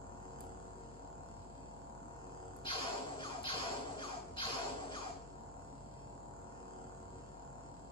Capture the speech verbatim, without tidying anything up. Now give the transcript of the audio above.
(no speech)